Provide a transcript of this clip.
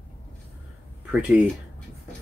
Pretty.